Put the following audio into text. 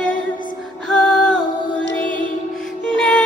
Holy.